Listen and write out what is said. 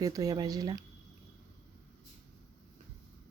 येतो या भाजीला.